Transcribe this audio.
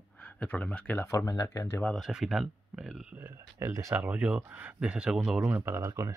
El problema es que la forma en la que han llevado a ese final, el desarrollo de ese segundo volumen para dar con